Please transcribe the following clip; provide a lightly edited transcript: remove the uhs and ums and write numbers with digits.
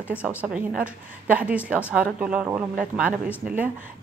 79 قرش. تحديث لأسعار الدولار والعملات معنا بإذن الله.